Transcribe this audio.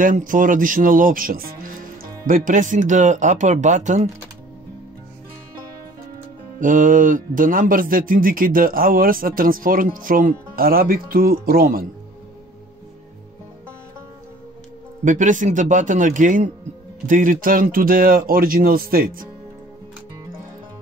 Them for additional options. By pressing the upper button, the numbers that indicate the hours are transformed from Arabic to Roman. By pressing the button again, they return to their original state.